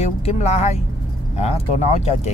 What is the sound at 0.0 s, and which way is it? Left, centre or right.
Speech, left.